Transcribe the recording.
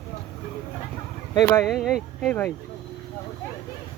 এই ভাই, এই এই এই ভাই।